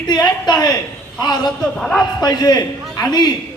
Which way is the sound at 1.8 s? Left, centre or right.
Centre.